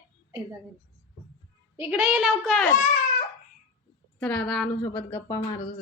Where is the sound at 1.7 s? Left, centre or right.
Centre.